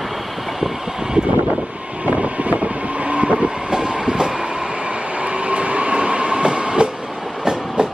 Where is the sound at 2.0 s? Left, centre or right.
Right.